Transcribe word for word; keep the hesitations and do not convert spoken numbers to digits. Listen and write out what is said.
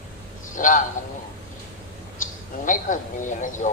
ล่างมัน มันไม่ค่อยมีนะโยม